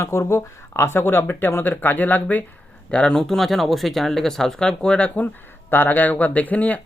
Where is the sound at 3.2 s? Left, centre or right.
Centre.